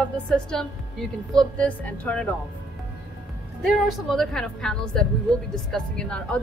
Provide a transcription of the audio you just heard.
Of the system, you can flip this and turn it off. There are some other kind of panels that we will be discussing in our other